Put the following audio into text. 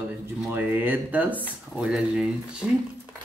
De moedas. Olha, gente.